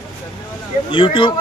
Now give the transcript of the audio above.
YouTube.